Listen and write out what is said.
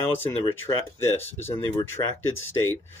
Now it's in the this is in the retracted state.